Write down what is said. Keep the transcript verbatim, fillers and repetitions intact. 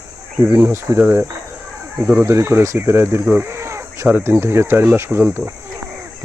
বিভিন্ন হসপিটালে দৌড়াদৌড়ি করেছি প্রায় দীর্ঘ সাড়ে তিন থেকে চার মাস পর্যন্ত।